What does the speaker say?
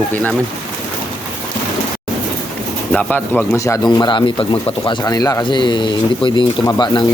Suki namin. Dapat wag masyadong marami pag magpatuka sa kanila kasi hindi pwedeng tumaba ng